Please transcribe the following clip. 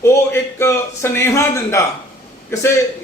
اوہ اک سنیہا دیندا کسے۔